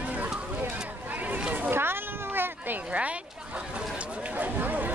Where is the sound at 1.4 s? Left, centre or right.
Right.